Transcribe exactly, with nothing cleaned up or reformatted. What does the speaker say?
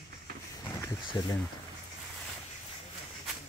Excelente.